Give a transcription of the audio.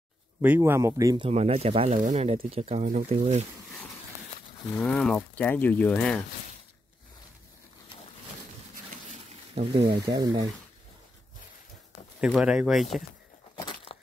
Bí qua một đêm thôi mà nó chà bá lửa nè, để tôi cho coi nó tiêu ơi. Đó, một trái vừa vừa ha. Đâu tiêu rồi trái bên đây. Đi qua đây quay chứ.